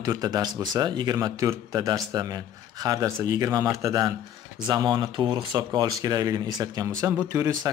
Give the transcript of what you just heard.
4 ta dars bo'lsa, 24 ta darsda men har darsda 20 martadan zamonni to'g'ri hisobga olish kerakligini eslatgan bo'lsam, bu 400.